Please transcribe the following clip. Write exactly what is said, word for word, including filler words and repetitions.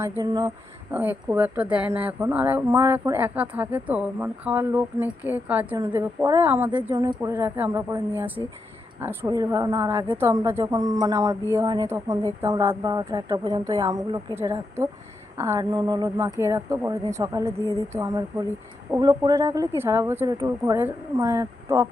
জন্য খুব একটা দেয় না এখন। আর মা এখন একা থাকে তো, মানে খাওয়ার লোক নেই, কে কার জন্য দেবে, পরে আমাদের জন্যই করে রাখে, আমরা পরে নিয়ে আসি। আর শরীর ভালো না। আর আগে তো আমরা যখন মানে আমার বিয়ে হয়নি তখন দেখতাম রাত বারোটা একটা পর্যন্ত ওই আমগুলো কেটে রাখতো আর নুন হলুদ মাখিয়ে রাখতো, পরের দিন সকালে দিয়ে দিত আমের কলি। ওগুলো করে রাখলে কি সারা বছর একটু ঘরের মানে টক।